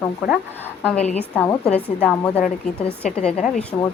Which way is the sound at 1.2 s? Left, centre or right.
Centre.